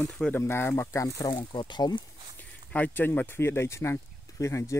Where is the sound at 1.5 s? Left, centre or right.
Left.